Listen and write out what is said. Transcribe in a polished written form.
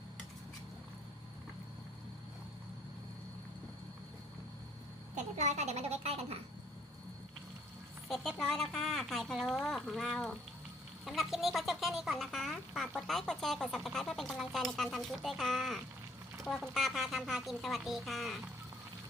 เสร็จเรียบร้อยค่ะ เดี๋ยวมาดูใกล้ๆกันค่ะ เสร็จเรียบร้อยแล้วค่ะไข่พะโล้ของเรา สำหรับคลิปนี้ขอจบแค่นี้ก่อนนะคะ ฝากกดไลค์กดแชร์กด subscribe เพื่อเป็นกำลังใจในการทำคลิปด้วยค่ะ ครัวคุณตาพาทำพากินสวัสดีค่ะ